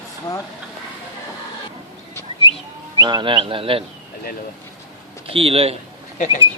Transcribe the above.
เนี่ยเล่น เล่นเลย ขี้เลย